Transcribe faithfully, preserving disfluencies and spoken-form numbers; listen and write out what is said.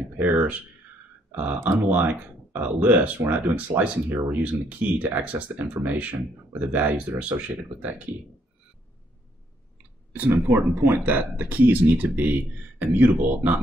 Pairs. Uh, unlike uh, lists, we're not doing slicing here. We're using the key to access the information or the values that are associated with that key. It's an important point that the keys need to be immutable, not